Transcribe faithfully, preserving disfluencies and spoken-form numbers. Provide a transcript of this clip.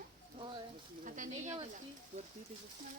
होय. आता नाही. वरती.